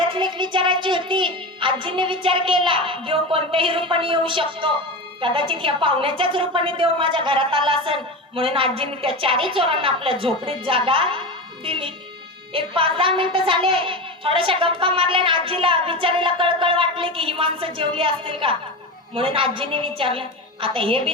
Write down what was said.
आध्यात्मिक विचाराची होती. आजीने विचार केला, देव कोणत्याही रूपाने येऊ शकतो, कदाचित या पाहुण्याच्याच रूपाने देव माझ्या घरात आला असेल. म्हणून आजीने त्या चारही चोरांना आपल्या झोपडीत जागा दिली. एक 5-10 मिनिटं झाले, थोड्याशा गप्पा मारल्या आणि आजीला बिचारीला कळकळ वाटली की ही माणसं जेवली असतील का, म्हणून आजीने विचारलं, आता हे बी.